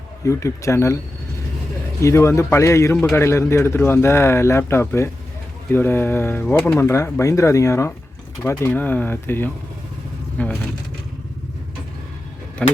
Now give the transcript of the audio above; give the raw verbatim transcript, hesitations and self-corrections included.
YouTube channel. இது வந்து பழைய இரும்பு கடையிலேருந்து எடுத்துகிட்டு வந்த லேப்டாப்பு. இதோட ஓப்பன் பண்ணுறேன், பயந்துராதீங்க யாரும். இப்போ பார்த்தீங்கன்னா தெரியும். இங்க பாருங்க. தனி.